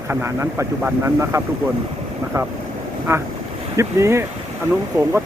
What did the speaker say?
ขณะนั้นปัจจุบันนั้นนะครับ ทุกคนนะครับ อ่ะคลิปนี้อนุโขงก็